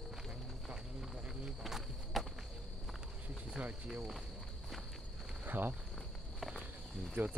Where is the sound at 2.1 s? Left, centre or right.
Centre.